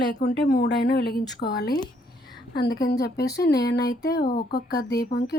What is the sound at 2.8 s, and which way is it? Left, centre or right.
Speech, left.